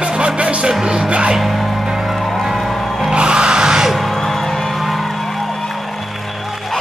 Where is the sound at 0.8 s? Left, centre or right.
Right.